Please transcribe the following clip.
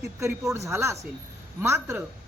तितकं रिपोर्ट झाला असेल. मात्र